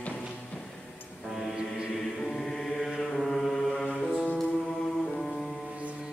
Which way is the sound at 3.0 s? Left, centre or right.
Centre.